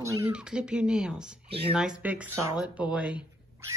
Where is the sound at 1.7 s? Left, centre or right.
Centre.